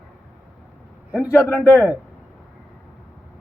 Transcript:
ఎందుచేతనంటే.